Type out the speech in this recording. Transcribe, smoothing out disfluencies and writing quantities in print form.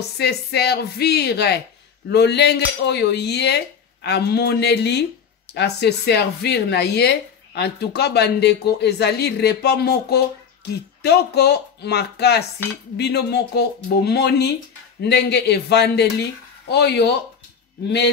Se servir lolenge oyo ye amoneli, ase servir na ye. En tout cas bandeko, ezali repas moko kitoko makasi. Bino moko bomoni ndenge evandeli oyo.